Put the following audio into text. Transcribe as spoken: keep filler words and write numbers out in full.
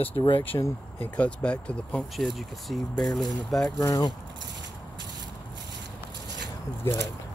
This direction and cuts back to the pump shed you can see barely in the background. We've got